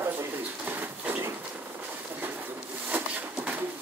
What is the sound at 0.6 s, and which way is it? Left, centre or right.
Pigeon, right.